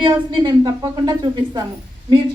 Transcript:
వీడియోస్ని మేము తప్పకుండా చూపిస్తాము. మీరు.